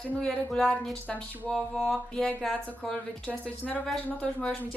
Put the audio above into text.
Trenuje regularnie, czy tam siłowo, biega, cokolwiek, często jeździ na rowerze, no to już możesz mieć.